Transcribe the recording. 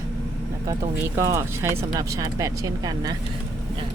แล้วก็ตรงนี้ก็ใช้สำหรับชาร์จแบตเช่นกันนะ